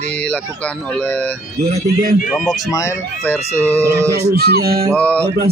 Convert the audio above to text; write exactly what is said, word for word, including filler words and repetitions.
Dilakukan oleh Juara tiga Lombok Smile versus usia dua belas.